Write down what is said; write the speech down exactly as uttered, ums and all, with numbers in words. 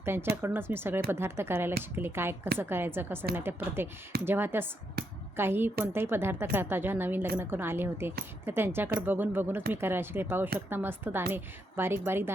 त्यांच्याकडूनच मी सगळे पदार्थ करायला शिकले. काय कसं करायचं, कसं नाही, ते प्रत्येक जेव्हा त्या काही कोणताही पदार्थ करता, जेव्हा नवीन लग्न करून आले होते, तर त्यांच्याकडं बघून बघूनच मी करायला शिकले. पाहू शकता, मस्त दाणे, बारीक बारीक.